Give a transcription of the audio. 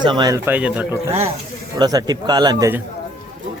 समायला पाहिजे होता टोटल. थोडासा टिपका आला ना त्याच्या.